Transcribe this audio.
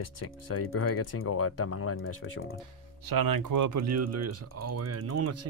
Ting, så I behøver ikke at tænke over, at der mangler en masse versioner. Så han koder på livet løs, og nogle af